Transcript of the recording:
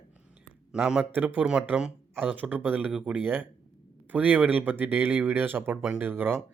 நாம் திருப்பூர் மற்றும் அதை சுற்றுப்பகுதியில் இருக்கக்கூடிய புதிய வீடுகள் பற்றி daily videos upload பண்ணிட்டு இருக்கிறோம்.